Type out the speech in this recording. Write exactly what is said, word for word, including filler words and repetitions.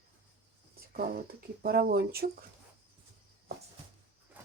Цікаво, такий поролончик.